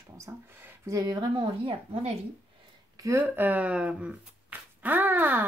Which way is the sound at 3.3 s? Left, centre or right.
Right.